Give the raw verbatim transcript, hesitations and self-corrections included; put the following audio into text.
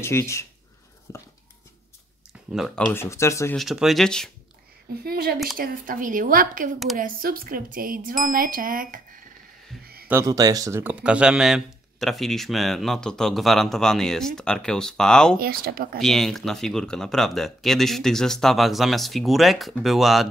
No. Dobra, Olusiu, chcesz coś jeszcze powiedzieć? Mhm, żebyście zostawili łapkę w górę, subskrypcję i dzwoneczek. To tutaj jeszcze tylko pokażemy. Trafiliśmy, no to to gwarantowany jest Arceus V. Jeszcze pokażę. Piękna figurka, naprawdę. Kiedyś w tych zestawach zamiast figurek była